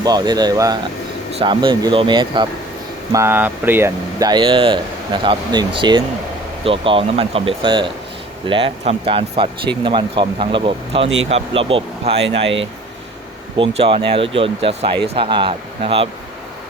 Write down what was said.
บอกได้เลยว่า 30,000 กิโลเมตรครับ มาเปลี่ยน dryer นะครับ 1 ชิ้น ตัวกรองน้ำมันคอมเพรสเซอร์ และทำการ flushing น้ำมันคอมทั้งระบบ เท่านี้ครับ ระบบภายใน วงจรแอร์รถยนต์จะใสสะอาดนะครับ